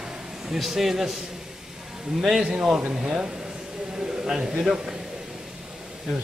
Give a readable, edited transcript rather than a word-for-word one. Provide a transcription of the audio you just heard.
You see this amazing organ here, and if you look, it was